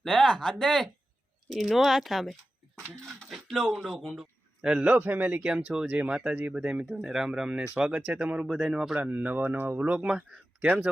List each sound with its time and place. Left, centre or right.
0.0 s speech: centre
4.6 s speech: centre
7.1 s speech: centre
8.4 s speech: centre
9.0 s speech: right